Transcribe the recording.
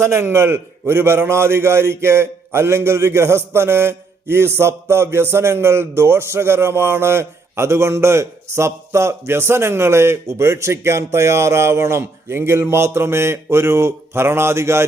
വ്യസനങ്ങൾ ഒരു ഭരണാധികാരിക്ക് അല്ലെങ്കിൽ ഒരു ഗൃഹസ്ഥന് ഈ സപ്ത വ്യസനങ്ങൾ ദോഷകരമാണ്. അതുകൊണ്ട് സപ്ത വ്യസനങ്ങളെ ഉപേക്ഷിക്കാൻ തയ്യാറാവണം. എങ്കിൽ മാത്രമേ ഒരു ഭരണാധികാരി.